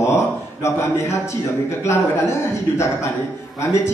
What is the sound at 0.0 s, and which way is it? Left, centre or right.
A man's voice, left.